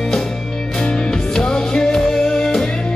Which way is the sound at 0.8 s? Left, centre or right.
Centre.